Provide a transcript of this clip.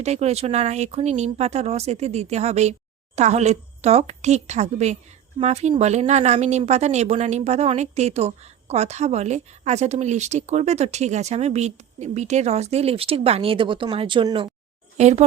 সেটাই করেছো। না না, এক্ষুনি নিম পাতা রস এতে দিতে হবে, তাহলে ত্বক ঠিক থাকবে। মাফিন বলে, না না, আমি নিম পাতা নেবো না, নিম পাতা অনেক তেতো। কথা বলে, আচ্ছা তুমি লিপস্টিক করবে তো, ঠিক আছে, আমি বিটের রস দিয়ে লিপস্টিক বানিয়ে দেবো তোমার জন্য। এরপর।